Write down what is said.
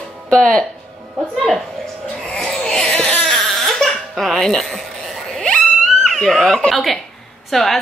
But what's the matter? I know. You're okay. Okay, so as